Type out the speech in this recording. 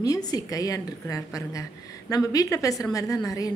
Music கையாண்டிருக்கிறார் பாருங்க. நம்ம வீட்டில் பேசுகிற மாதிரி தான் நிறைய.